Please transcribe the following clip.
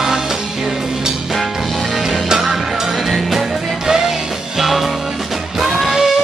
You. I'm gonna every day goes by.